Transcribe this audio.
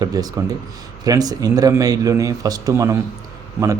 చేసుకోండి. ఫ్రెండ్స్, ఇందిరమ్మ ఇల్లుని ఫస్ట్ మనం మనకు.